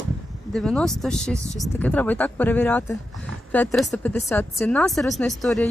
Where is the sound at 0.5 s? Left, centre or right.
Centre.